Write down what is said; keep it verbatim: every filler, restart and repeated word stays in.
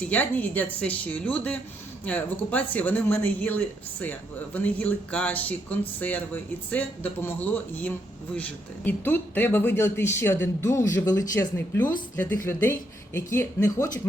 Всеядні, їдять все, що й люди. Е, В окупації вони в мене їли все. Вони їли каші, консерви, і це допомогло їм вижити. І тут треба виділити ще один дуже величезний плюс для тих людей, які не хочуть.